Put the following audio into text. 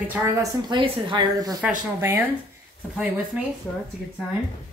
Guitar lesson place had hired a professional band to play with me, so that's a good time.